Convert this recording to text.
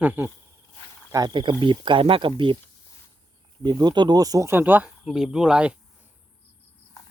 กลายไปกับบีบกลายมากกับบีบ บีบดูตัวดูสุกส่วนตัว บีบดูไร